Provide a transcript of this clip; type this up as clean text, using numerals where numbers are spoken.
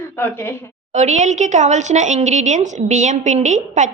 Okay. ఒడియల్కి కావాల్సిన ingredients బియ్యం పిండి,